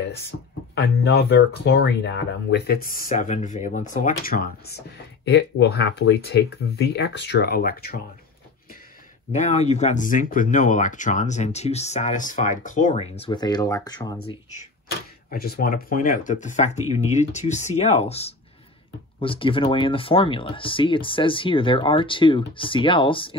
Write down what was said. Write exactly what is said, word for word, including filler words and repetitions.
Another chlorine atom with its seven valence electrons. It will happily take the extra electron. Now you've got zinc with no electrons and two satisfied chlorines with eight electrons each. I just want to point out that the fact that you needed two C L's was given away in the formula. See, it says here there are two C L's.